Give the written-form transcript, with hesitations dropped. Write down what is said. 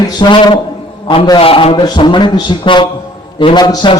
সহ আমরা আমাদের সম্মানিত শিক্ষক এই মাদ্রাসার।